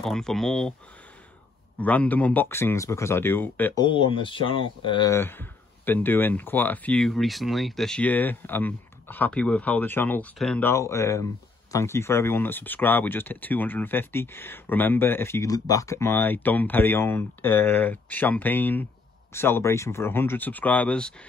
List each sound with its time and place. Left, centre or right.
0.0 s speech: centre
1.8 s speech: centre